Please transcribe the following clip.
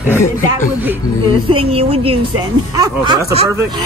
That would be the thing you would use then. Okay, that's the perfect?